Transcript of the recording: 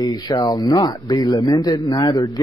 shall not be lamented, neither